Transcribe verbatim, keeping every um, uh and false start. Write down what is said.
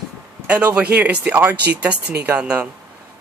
And over here is the R G Destiny Gundam.